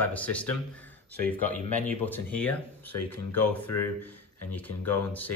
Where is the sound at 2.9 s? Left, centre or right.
Left.